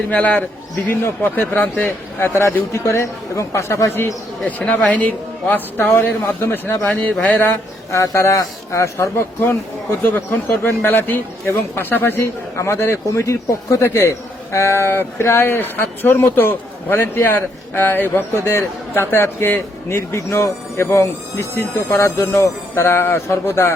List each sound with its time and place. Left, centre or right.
0.1 s a man's voice: centre
1.6 s a man's voice: centre
2.1 s speech: left
4.4 s a man's voice: centre
7.9 s speech: left
10.1 s speech: left